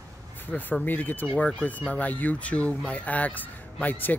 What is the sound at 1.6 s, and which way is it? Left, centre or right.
Speech, left.